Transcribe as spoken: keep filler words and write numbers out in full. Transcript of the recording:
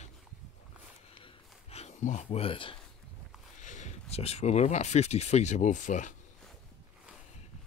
My word. So it's, well, we're about fifty feet above uh,